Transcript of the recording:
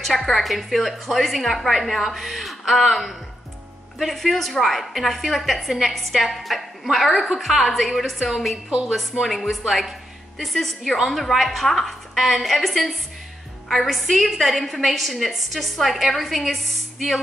Chakra, I can feel it closing up right now. But it feels right. And I feel like that's the next step. My oracle cards that you would have saw me pull this morning was like, you're on the right path. And ever since I received that information, it's just like everything is, the